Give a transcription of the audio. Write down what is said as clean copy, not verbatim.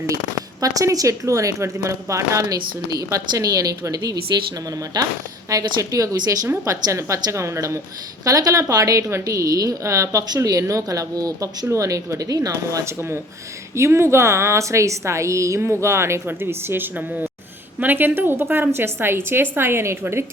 పచ్చని చెట్లు అనేటువంటిది మనకు పాఠాలను ఇస్తుంది. పచ్చని అనేటువంటిది విశేషణం అనమాట. ఆ యొక్క చెట్టు యొక్క విశేషము పచ్చగా ఉండడము. కలకల పాడేటువంటి పక్షులు ఎన్నో కలవు. పక్షులు అనేటువంటిది నామవాచకము. ఇమ్ముగా ఆశ్రయిస్తాయి. ఇమ్ముగా అనేటువంటిది విశేషణము. మనకెంతో ఉపకారం చేస్తాయి. చేస్తాయి అనేటువంటిది.